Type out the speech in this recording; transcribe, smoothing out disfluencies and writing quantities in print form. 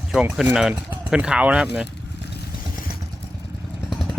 ช่วงขึ้นเนินขึ้นเขานะครับเนี่ย